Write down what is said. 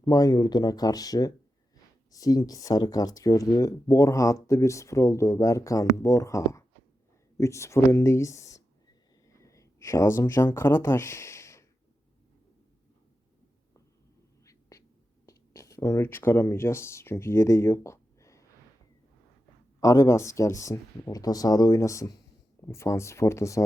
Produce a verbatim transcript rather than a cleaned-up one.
İdman Yurdu'na karşı Sink sarı kart gördü. Borja attı, bir sıfır oldu. Berkan, Borja. üç sıfır öndeyiz. Kazımcan Karataş. Onu çıkaramayacağız. Çünkü yedeği yok. Arribas gelsin. Orta sahada oynasın. Ofansif orta sahada.